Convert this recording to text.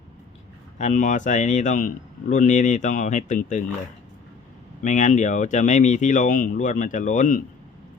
พันมอไซค์นี่ต้องรุ่นนี้นี่ต้องเอาให้ตึงๆเลย ไม่งั้นเดี๋ยวจะไม่มีที่ลงลวดมันจะล้น